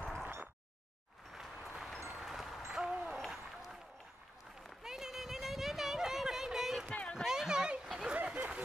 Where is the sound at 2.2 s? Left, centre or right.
Centre.